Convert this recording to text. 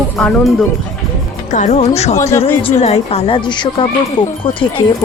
আনন্দ, কারণ 17ই জুলাই পালা দৃশ্যকাব্যর পক্ষ থেকে।